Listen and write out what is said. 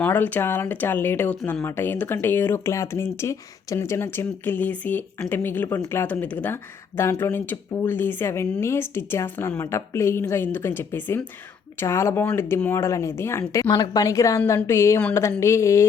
Model చాలా అంటే చాలా లేట్ అవుతుంది అనమాట. ఎందుకంటే ఏరో క్లాత్ నుంచి చిన్న చిన్న చెంకీలు తీసి, అంటే మిగిలిపోయిన క్లాత్ ఉండేది కదా, దాంట్లో నుంచి పూలు తీసి అవన్నీ స్టిచ్ చేస్తున్నాను అనమాట ప్లెయిన్గా. ఎందుకని చెప్పేసి చాలా బాగుండిద్ది మోడల్ అనేది. అంటే మనకు పనికి రాందంటూ ఏం ఉండదండి. ఏ